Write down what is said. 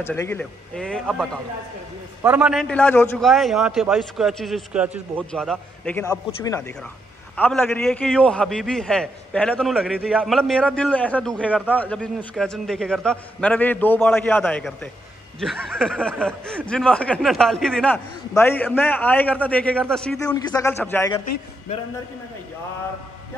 चलेगी ले ए अब बता दो, परमानेंट इलाज हो चुका है। यहाँ थे भाई स्क्रैचेस स्क्रैचेस बहुत ज़्यादा, लेकिन अब कुछ भी ना दिख रहा। अब लग रही है कि यो हबीबी है। पहले तो नहीं लग रही थी यार, मतलब मेरा दिल ऐसा दुखे करता जब इन स्क्रैच देखे करता, मेरा वे दो बाड़ा की याद आए करते जिन बालकन ने डाली थी ना भाई, मैं आए करता देखे करता, सीधे उनकी शकल छप जाया करती मेरे अंदर की। मैं कहा यार।